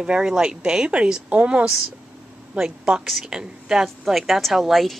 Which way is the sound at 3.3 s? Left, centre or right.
Centre.